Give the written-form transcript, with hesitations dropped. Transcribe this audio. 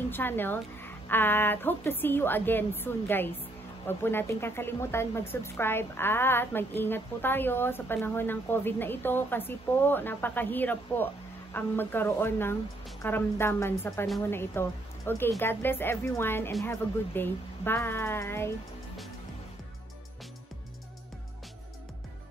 Channel. At hope to see you again soon, guys. Huwag po natin kakalimutan mag-subscribe at mag-ingat po tayo sa panahon ng COVID na ito kasi po napakahirap po ang magkaroon ng karamdaman sa panahon na ito. Okay, God bless everyone and have a good day. Bye!